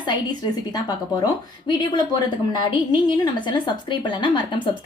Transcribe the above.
Side dish recipe தான் பார்க்க போகிறோம். வீடியோக்குள்ளே போகிறதுக்கு முன்னாடி நீங்கள் இன்னும் நம்ம சேனல் சப்ஸ்கிரைப் பண்ணலன்னா மறக்காம.